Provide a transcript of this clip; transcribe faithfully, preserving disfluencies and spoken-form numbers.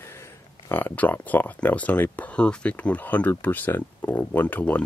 uh, drop cloth. Now, it's not a perfect one hundred percent or one-to-one.